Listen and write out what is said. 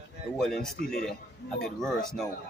The whole them still there. I get worse now.